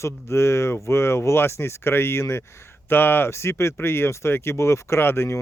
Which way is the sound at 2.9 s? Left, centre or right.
Left.